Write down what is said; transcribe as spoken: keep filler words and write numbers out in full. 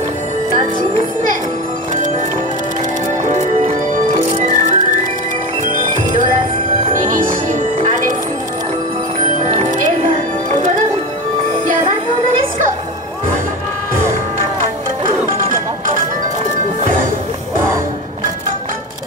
町娘。気取らず凛々しい姉姿、笑顔ほころぶ大和なでしこ。